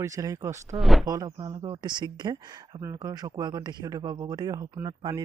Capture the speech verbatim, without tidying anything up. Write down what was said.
কৰিছিল, সেই কষ্টৰ ফল আপোনালোকে অতি শীঘ্ৰে আপোনালোকৰ চকুৰ আগত দেখিবলৈ পাব। গতিকে সপোনত পানী।